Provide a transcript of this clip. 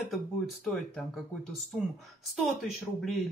Это будет стоить там какую-то сумму 100 тысяч рублей.